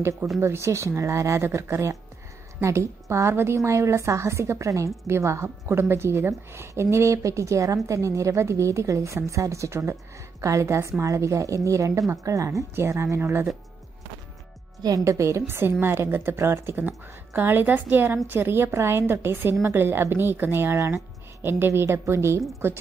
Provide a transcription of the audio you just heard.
കുടുംബവിശേഷങ്ങൾ ആരാധകർക്കറിയാം. നടി പാർവതിയുമായുള്ള സാഹസിക പ്രണയം, വിവാഹം, കുടുംബജീവിതം എന്നിവയെപ്പറ്റി ജയറാം തന്നെ നിരവധി വേദികളിൽ സംസാരിച്ചിട്ടുണ്ട്. കാളിദാസ്, മാളവിക എന്നീ രണ്ട് മക്കളാണ് ജയറാമിനുള്ളത്. രണ്ടുപേരും സിനിമാ രംഗത്ത് പ്രവർത്തിക്കുന്നു. കാളിദാസ് ജയറാം ചെറിയ പ്രായം തൊട്ടേ സിനിമകളിൽ അഭിനയിക്കുന്നയാളാണ്. എന്റെ വീടപ്പുവിന്റെയും കൊച്ചു